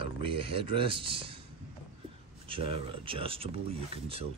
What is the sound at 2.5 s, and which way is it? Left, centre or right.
Speech, centre.